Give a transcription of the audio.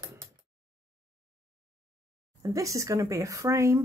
And this is going to be a frame.